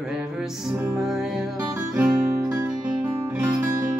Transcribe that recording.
Ever smile.